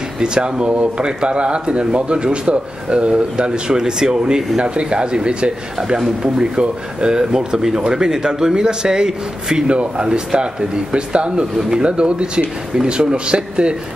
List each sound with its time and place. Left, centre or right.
0.2 s speech: right
4.6 s speech: right
9.7 s speech: right